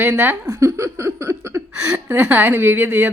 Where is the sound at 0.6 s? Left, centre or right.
Right.